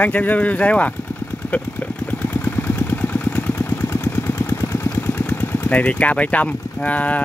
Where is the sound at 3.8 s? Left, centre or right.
Left.